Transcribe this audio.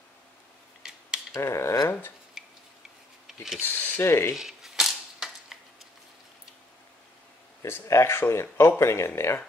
And you can see there's actually an opening in there.